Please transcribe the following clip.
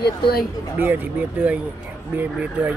Bia tươi. Bia thì bia tươi, bia tươi.